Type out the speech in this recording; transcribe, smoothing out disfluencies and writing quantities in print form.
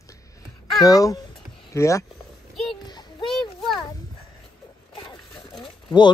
Cool. Yeah. We won. One.